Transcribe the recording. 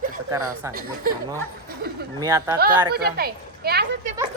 कसं करावं सांगा मित्रांनो. मी आता कार्यक्रम हे असं ते.